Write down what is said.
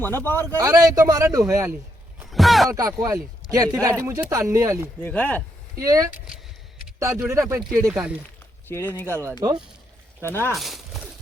મને પાવર કરે. અરે, એ તો મારા ડોહે આલી, મારા કાકો આલી, ઘેરથી કાઢી મૂચો તાનની આલી. દેખાય. એ તાર જોડે રાખ, પછી ચેડે કાલી. ચેડે નીકાળવા દે. હો. તના.